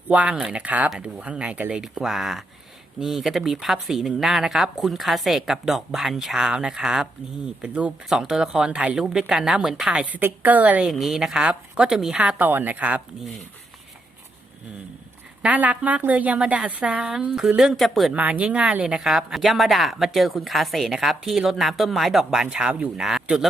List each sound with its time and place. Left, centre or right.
0.1 s a woman's voice: centre
1.7 s speech: centre
7.6 s a woman's voice: right
8.1 s speech: centre
10.0 s a woman's voice: right
10.8 s speech: centre
12.4 s a woman's voice: right
15.4 s a woman's voice: right; by 18.1 s centre
18.1 s a woman's voice: right
18.9 s speech: centre
23.0 s speech: centre